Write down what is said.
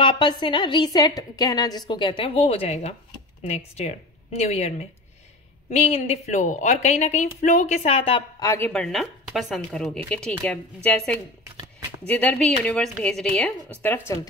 वापस से ना रीसेट कहना जिसको कहते हैं वो हो जाएगा next year new year में। Being in the flow, और कहीं ना कहीं फ्लो के साथ आप आगे बढ़ना पसंद करोगे कि ठीक है जैसे जिधर भी यूनिवर्स भेज रही है उस तरफ चलते।